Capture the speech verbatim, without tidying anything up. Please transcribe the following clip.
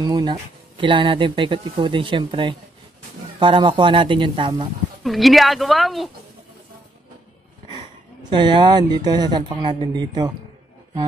Muna. Kailangan natin paikot-ikutin syempre para makuha natin yung tama. Ginagawa mo. So ayan, dito sasalpak natin dito.